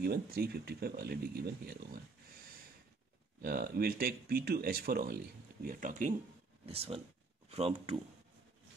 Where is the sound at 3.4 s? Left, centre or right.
Right.